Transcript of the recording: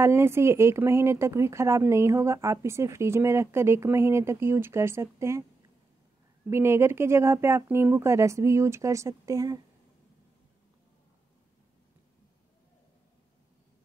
डालने से ये एक महीने तक भी ख़राब नहीं होगा। आप इसे फ्रिज में रखकर एक महीने तक यूज कर सकते हैं। विनेगर के जगह पे आप नींबू का रस भी यूज कर सकते हैं।